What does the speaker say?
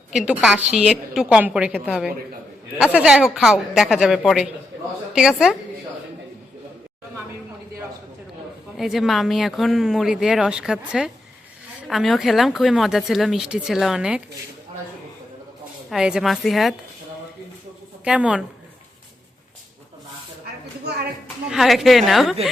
কিন্তু কাশি একটু কম করে খেতে হবে। আচ্ছা যাই হোক, খাও, দেখা যাবে পরে, ঠিক আছে? এই যে মামি এখন মুড়ি দিয়ে রস খাচ্ছে, আমিও খেলাম, খুবই মজা ছিল, মিষ্টি ছিল অনেক। আর এই যে মাসিহাত, কেমন? হ্যাঁ, খেয়ে নাও।